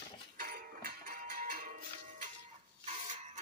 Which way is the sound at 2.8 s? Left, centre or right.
Right.